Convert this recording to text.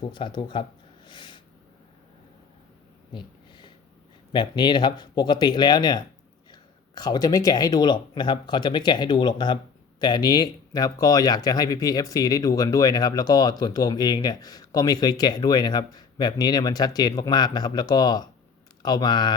สาธุครับ นี่ แบบนี้นะครับ ปกติแล้วเนี่ย เขาจะไม่แกะให้ดูหรอกนะครับ เขาจะไม่แกะให้ดูหรอกนะครับ แต่อันนี้นะครับก็อยากจะให้พี่ๆ FC ได้ดูกันด้วยนะครับ แล้วก็ส่วนตัวผมเองเนี่ยก็ไม่เคยแกะด้วยนะครับ แบบนี้เนี่ยมันชัดเจนมากๆนะครับ แล้วก็ เอามา